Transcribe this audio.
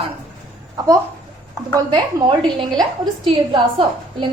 അപ്പോൾ ഇതുപോലത്തെ മോൾഡ് ഇല്ലെങ്കിൽ ഒരു സ്റ്റീൽ ഗ്ലാസ്സോ ഇല്ലെങ്കിൽ